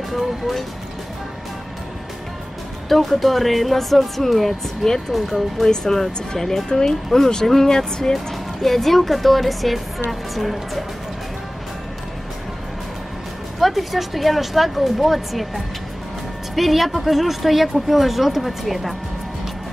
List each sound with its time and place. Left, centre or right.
0.1 s a woman's voice: centre
2.9 s a woman's voice: centre
5.7 s a woman's voice: centre
13.6 s a woman's voice: centre